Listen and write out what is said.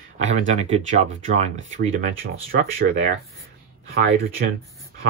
I haven't done a good job of drawing the three-dimensional structure there. Hydrogen,